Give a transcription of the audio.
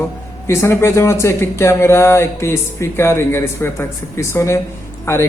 পিছনে পেয়ে যাবেন হচ্ছে একটি ক্যামেরা, একটি speaker, ringer speaker থাকছে পিছনে। আর।